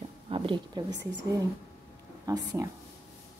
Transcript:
Vou abrir aqui pra vocês verem. Assim, ó.